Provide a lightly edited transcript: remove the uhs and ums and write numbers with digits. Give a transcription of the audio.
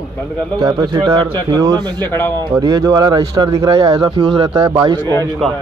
Capacitor, fuse, और ये जो वाला रजिस्टर दिख रहा है as a fuse रहता है 22 ओम्स का।